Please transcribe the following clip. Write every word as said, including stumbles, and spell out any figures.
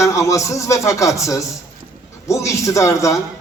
Amasız ve fakatsız bu iktidardan.